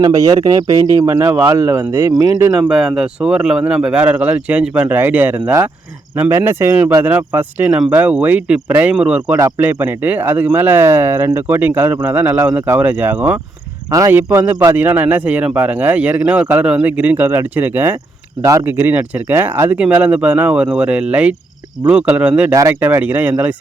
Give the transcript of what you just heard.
நம்ம ஏற்கனவே பெயிண்டிங் பண்ண வாலில் வந்து மீண்டும் நம்ம அந்த சுவரில் வந்து நம்ம வேறு ஒரு கலர் சேஞ்ச் பண்ணுற ஐடியா இருந்தால் நம்ம என்ன செய்யணும்னு பார்த்தீங்கன்னா, ஃபஸ்ட்டு நம்ம ஒயிட்டு ப்ரைமர் ஒரு கோட் அப்ளை பண்ணிவிட்டு அதுக்கு மேலே ரெண்டு கோட்டிங் கலர் பண்ணால் தான் நல்லா வந்து கவரேஜ் ஆகும். ஆனால் இப்போ வந்து பார்த்தீங்கன்னா நான் என்ன செய்கிறேன் பாருங்கள். ஏற்கனவே ஒரு கலர் வந்து க்ரீன் கலர் அடிச்சிருக்கேன், டார்க் க்ரீன் அடிச்சிருக்கேன். அதுக்கு மேலே வந்து பார்த்தீங்கன்னா ஒரு light blue colour வந்து டேரெக்டாகவே அடிக்கிறேன். எந்த அளவுக்கு.